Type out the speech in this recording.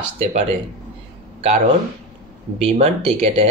আসতে পারে, কারণ বিমান টিকিটের।